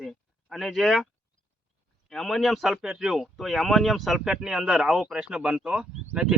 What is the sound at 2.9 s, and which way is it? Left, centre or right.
Speech, centre.